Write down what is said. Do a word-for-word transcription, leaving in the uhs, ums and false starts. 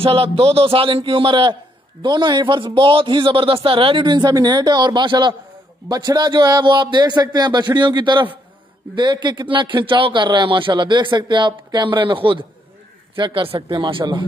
माशाल्लाह दो दो साल इनकी उम्र है। दोनों हीफर्स बहुत ही जबरदस्त है, ready to inseminate है। और माशाल्लाह बछड़ा जो है वो आप देख सकते हैं, बछड़ियों की तरफ देख के कितना खिंचाव कर रहा है माशाल्लाह। देख सकते हैं आप कैमरे में खुद चेक कर सकते हैं माशाल्लाह।